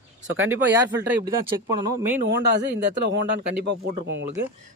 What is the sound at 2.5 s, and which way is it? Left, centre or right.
A man's voice, right.